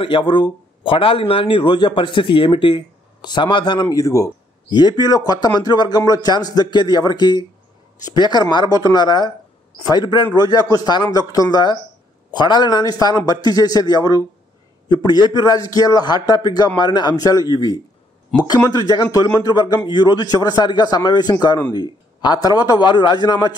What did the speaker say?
ఎవరు? కొడాలి నాని, రోజా పరిస్థితి ఏమిటి? సమాధానం ఇదిగో. ఏపీలో కొత్త మంత్రివర్గంలో ఛాన్స్ దక్కేది ఎవరికి? స్పీకర్ మారబోతున్నారా? ఫైర్ బ్రాండ్ రోజాకు స్థానం దక్కుతుందా? కొడాలి నాని స్థానం భర్తీ చేసేది ఎవరు? ఇప్పుడు ఏపీ రాజకీయాల్లో హాట్ టాపిక్గా మారిన అంశాలు ఇవి. ముఖ్యమంత్రి జగన్ తొలి మంత్రివర్గం ఈ రోజు చివరిసారిగా సమావేశం కానుంది. ఆ తర్వాత వారు రాజీనామా.